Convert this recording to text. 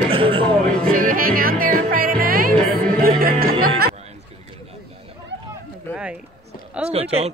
So you hang out there on Friday nights? All right. Oh, look Let's go, Tone.